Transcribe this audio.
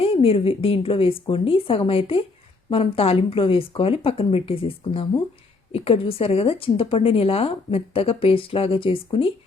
మీరు దీంట్లో వేసుకోండి, సగం అయితే మనం తాలింపులో వేసుకోవాలి. పక్కన పెట్టేసేసుకుందాము. ఇక్కడ చూసారు కదా, చింతపండుని ఇలా మెత్తగా పేస్ట్ లాగా చేసుకుని.